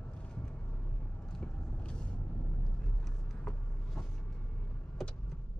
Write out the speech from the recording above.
(no speech)